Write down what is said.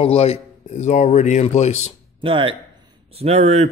Light is already in place. All right, so now we're ready to